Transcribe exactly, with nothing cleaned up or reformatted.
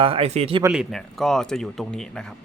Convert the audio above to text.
ไอ ซี ที่ผลิตเนี่ยก็จะอยู่ตรงนี้นะครับ